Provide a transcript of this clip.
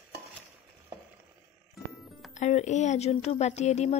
আৰু এয়া যোনটো বাতিয়েদি মই।